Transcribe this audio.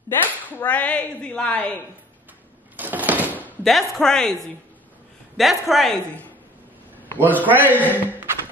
That's crazy. Like, that's crazy. That's crazy. What's crazy?